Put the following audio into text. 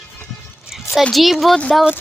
Sa Jibo daw.